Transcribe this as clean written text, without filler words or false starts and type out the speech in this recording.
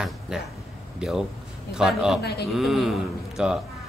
นะเดี๋ยวถอดออก ก็